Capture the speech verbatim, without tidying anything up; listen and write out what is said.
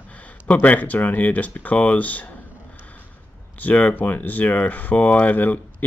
Put brackets around here just because. zero point zero five, that'll